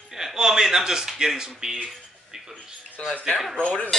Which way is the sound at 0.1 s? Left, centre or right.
Centre.